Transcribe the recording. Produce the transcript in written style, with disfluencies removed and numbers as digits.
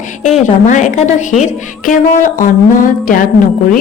এই ৰমা একাদশীত কেৱল অন্ন ত্যাগ নকৰি।